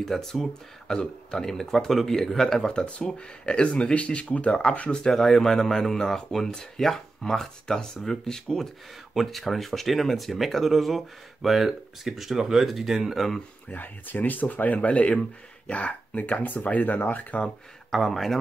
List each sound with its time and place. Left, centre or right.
0.0 s speech: centre
2.7 s speech: left
4.5 s speech: left
5.1 s speech: centre
9.1 s speech: centre
13.7 s speech: left
17.9 s speech: centre